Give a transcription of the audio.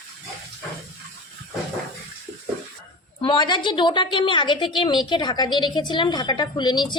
ময়দার যে ডোটাকে আমি আগে থেকে মেখে ঢাকা দিয়ে রেখেছিলাম, ঢাকাটা খুলে নিয়েছি।